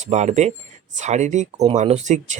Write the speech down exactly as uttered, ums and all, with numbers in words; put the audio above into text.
বাড়বে, শারীরিক ও মানসিক।